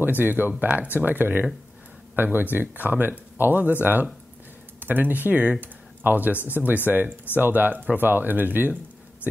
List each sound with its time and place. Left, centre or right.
0.2 s speech: right